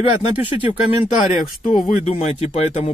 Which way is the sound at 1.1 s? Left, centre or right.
Left.